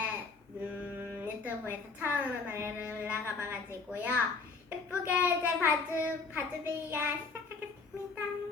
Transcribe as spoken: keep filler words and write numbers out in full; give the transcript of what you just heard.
음, 유튜브에서 처음으로 노래를 올라가 봐가지고요. 예쁘게 이제 봐주, 봐주세요. 시작하겠습니다.